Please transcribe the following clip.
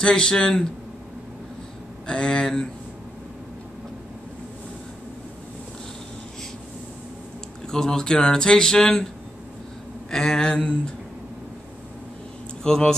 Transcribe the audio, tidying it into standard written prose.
Rotation, and it goes mosquito rotation, and it goes.